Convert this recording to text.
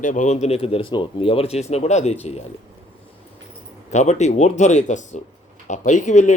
భగవంతుని యొక్క దర్శనం అవుతుంది. ఎవరు చేసినా కూడా అదే చేయాలి. కాబట్టి ఊర్ధ్వరేతస్సు, ఆ పైకి వెళ్ళే.